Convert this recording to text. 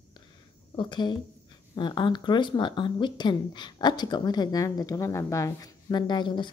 Ok. On Christmas, on weekend. At thì cộng với thời gian rồi chúng ta làm bài. Monday chúng ta.